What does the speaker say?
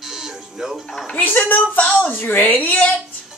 There's no I. He said no vowels, you idiot!